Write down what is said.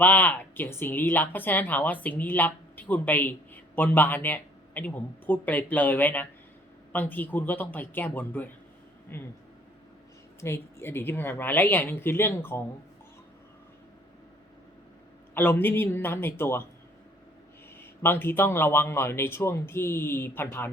ว่าเกี่ยวกับสิ่งลี้ลับ เพราะฉะนั้นถามว่าสิ่งลี้ลับที่คุณไปบนบานเนี่ย อันนี้ผมพูดเปรยๆไว้นะ บางทีคุณก็ต้องไปแก้บนด้วย ในอดีตที่ผ่านมา และอย่างหนึ่งคือเรื่องของ อารมณ์นิ่มๆน้ำในตัว บางทีต้องระวังหน่อยในช่วงที่ผ่านๆ